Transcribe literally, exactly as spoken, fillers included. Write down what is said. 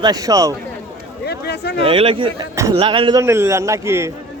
সব এগুলো কি লাগানোর জন্য নিলেন নাকি?